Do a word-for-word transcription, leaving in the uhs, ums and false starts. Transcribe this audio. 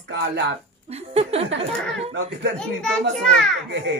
Kalat. Now, Tita Nini Thomas, okay.